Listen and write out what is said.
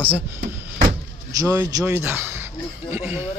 Joy joyida.